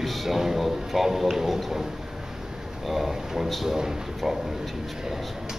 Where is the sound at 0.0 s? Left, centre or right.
Centre.